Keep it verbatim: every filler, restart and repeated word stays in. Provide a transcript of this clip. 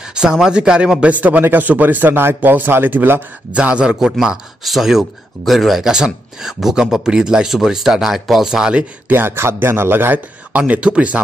सामाजिक कार्यमा व्यस्त बनेका सुपरस्टार नायक पल शाहले यति बेला जाजरकोटमा सहयोग गरिरहेका छन्। भूकम्प पीडितलाई सुपरस्टार नायक पल शाहले त्यहाँ खाद्यान्न लगायत अन्य थुप्रै।